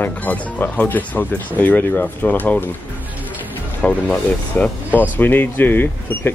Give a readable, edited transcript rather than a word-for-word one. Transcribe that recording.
Bank cards. Right, hold this, hold this. Are you ready, Ralph? Do you want to hold them? Hold them like this, yeah? Boss, we need you to pick.